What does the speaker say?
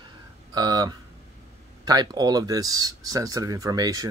Type all of this sensitive information.